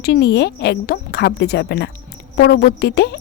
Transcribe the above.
নিয়ে একদম ঘাবড়ে যাবে না। পরবর্তীতে।